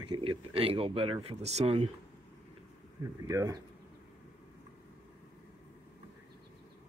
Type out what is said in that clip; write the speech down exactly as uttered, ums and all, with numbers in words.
I can get the angle better for the sun. There we go.